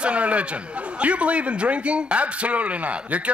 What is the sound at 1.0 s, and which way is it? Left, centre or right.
Speech, right.